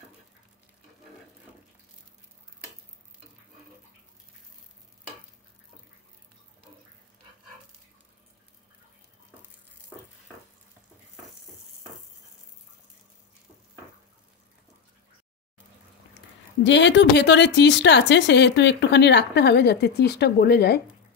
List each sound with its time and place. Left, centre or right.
16.6 s a woman's voice: left